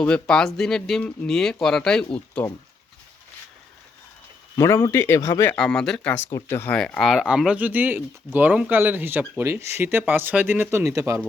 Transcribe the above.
তবে 5 দিনের ডিম নিয়ে করাটাই উত্তম। মোটামুটি এভাবে আমাদের কাজ করতে হয়। আর আমরা যদি গরমকালের হিসাব করি, শীতে 5-6 দিনে তো নিতে পারবো।